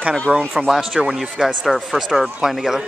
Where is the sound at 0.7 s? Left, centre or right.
Centre.